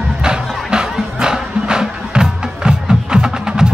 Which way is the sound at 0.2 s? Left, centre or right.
Centre.